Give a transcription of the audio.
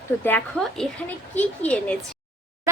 তো দেখো এখানে কি কি এনেছি।